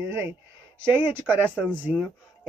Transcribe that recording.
Gente, cheia de coraçãozinho.